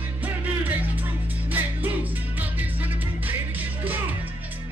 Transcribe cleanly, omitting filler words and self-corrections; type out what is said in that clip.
Heavy. Raise the roof, let loose. Love this 100 proof, baby. Come on.